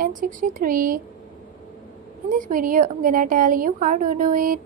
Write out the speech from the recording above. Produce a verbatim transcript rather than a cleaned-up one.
sixty-three. In this video, I'm gonna tell you how to do it.